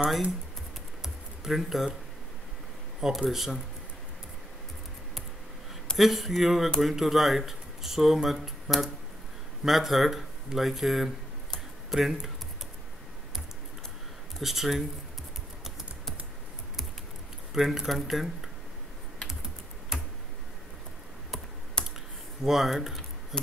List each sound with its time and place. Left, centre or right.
1.0 s a sound: centre
3.0 s speech: centre
5.9 s speech: centre
14.4 s speech: centre
17.6 s speech: centre
21.8 s computer keyboard: centre
22.4 s speech: centre
23.3 s speech: centre